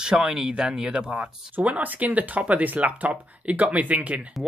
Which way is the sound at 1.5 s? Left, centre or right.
Right.